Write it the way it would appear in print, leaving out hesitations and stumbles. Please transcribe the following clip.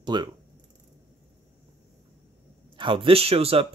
Blue. How this shows up